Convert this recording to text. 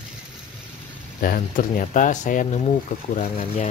Dan ternyata saya nemu kekurangannya.